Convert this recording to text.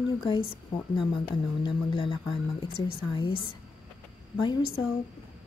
You guys po na maglalakad, mag-exercise by yourself.